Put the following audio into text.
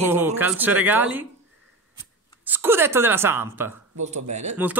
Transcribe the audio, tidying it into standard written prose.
Oh, calcio regali. Scudetto della Samp. Molto bene. Molto.